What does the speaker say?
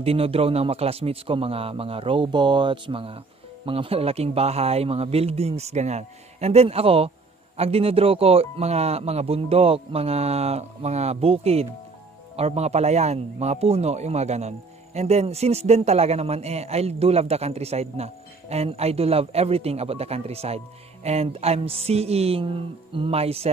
Dinodraw ng mga classmates ko mga robots, mga malalaking bahay, mga buildings, ganyan. And then ako, ang dinodraw ko mga bundok, mga bukid or mga palayan, mga puno, yung mga ganon. And then since then talaga naman eh, I do love the countryside na. And I do love everything about the countryside. And I'm seeing myself.